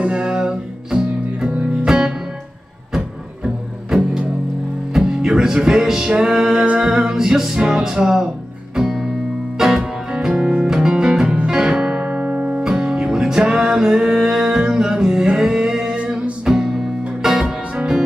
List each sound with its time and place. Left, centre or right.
0.0 s music: centre
1.5 s music: right
1.9 s music: centre
3.9 s music: centre
10.3 s music: right
12.6 s music: centre
16.0 s music: right
16.4 s music: centre